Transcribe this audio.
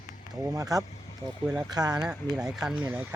โทรมาครับ โทรคุยราคานะ มีหลายคัน มีหลายคัน